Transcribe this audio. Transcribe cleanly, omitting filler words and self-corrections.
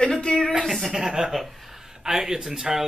In the theaters? It's entirely.